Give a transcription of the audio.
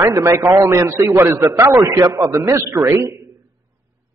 To make all men see what is the fellowship of the mystery.